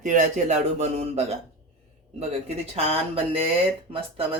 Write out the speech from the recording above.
तिळाचे लाडू बनवून बघा. बघा किती छान बनलेत, मस्त.